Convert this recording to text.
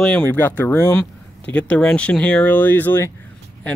And we've got the room to get the wrench in here really easily. And